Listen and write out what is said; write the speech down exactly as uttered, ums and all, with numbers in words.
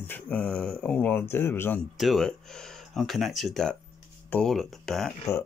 Uh, all I did was undo it, unconnected that board at the back, but.